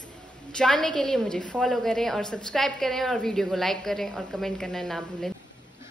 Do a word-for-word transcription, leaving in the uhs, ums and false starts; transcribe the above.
जानने के लिए मुझे फॉलो करें और सब्सक्राइब करें और वीडियो को लाइक करें और कमेंट करना ना भूलें।